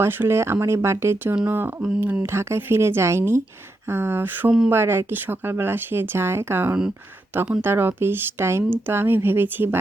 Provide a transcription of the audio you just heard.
আসলে আমার এই বার্থডের জন্য ঢাকায় ফিরে যায়নি। সোমবার আর কি সকালবেলা সে যায়, কারণ তখন তার অফিস টাইম। তো আমি ভেবেছি।